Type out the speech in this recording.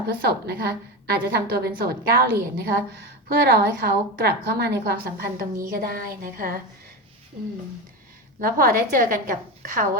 พฤษภนะคะ อาจจะทำตัวเป็นโสด9เหรียญนะคะ เพื่อรอให้เขากลับเข้ามาในความสัมพันธ์ตรงนี้ก็ได้นะคะ แล้วพอได้เจอกันกับเขา